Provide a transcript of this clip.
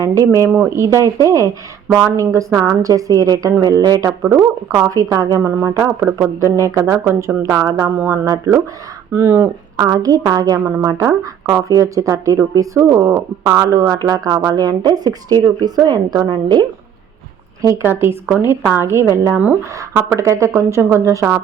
అండి. మేము ఇదైతే మార్నింగ్ స్నానం చేసి రిటర్న్ వెళ్ళేటప్పుడు కాఫీ తాగామన్నమాట. అప్పుడు పొద్దున్నే కదా కొంచెం తాగుదాము అన్నట్లు ఆగి తాగామన్నమాట. కాఫీ వచ్చి 30 రూపీసు, పాలు అట్లా కావాలి అంటే 60 రూపీసు ఎంతోనండి. ఇక తీసుకొని తాగి వెళ్ళాము. అప్పటికైతే కొంచెం కొంచెం షాప్.